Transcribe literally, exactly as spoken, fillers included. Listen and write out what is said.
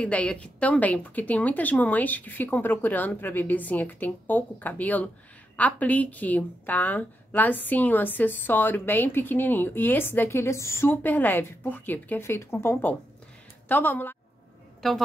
Ideia aqui também, porque tem muitas mamães que ficam procurando pra bebezinha que tem pouco cabelo, aplique, tá? Lacinho, acessório bem pequenininho. E esse daqui, ele é super leve. Por quê? Porque é feito com pompom. Então, vamos lá. Então,